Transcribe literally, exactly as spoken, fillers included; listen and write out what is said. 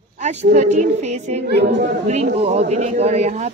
आज thirteen phase है go green गो organic और यहाँ।